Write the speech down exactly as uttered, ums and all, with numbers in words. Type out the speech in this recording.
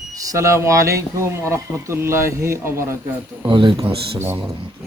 আসসালামু আলাইকুম রহমতুল্লাহি ওবরাকাত। ওয়ালাইকুম আসসালাম।